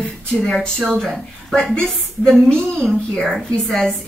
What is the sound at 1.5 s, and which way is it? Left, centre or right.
A woman's voice, centre.